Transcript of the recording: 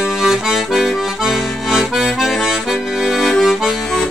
(no speech)